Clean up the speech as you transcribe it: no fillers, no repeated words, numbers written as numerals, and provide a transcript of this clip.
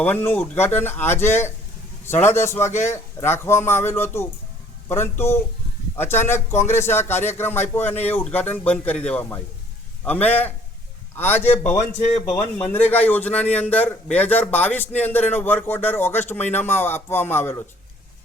ભવનનું ઉદ્ઘાટન આજે 10:30 વાગે રાખવામાં આવેલું હતું, પરંતુ અચાનક કોંગ્રેસે આ કાર્યક્રમ આપ્યો અને એ ઉદ્ઘાટન બંધ કરી દેવામાં આવ્યું. અમે આ જે ભવન છે એ ભવન મનરેગા યોજનાની અંદર 2022ની અંદર એનો work order August મહિનામાં આપવામાં આવેલો છે.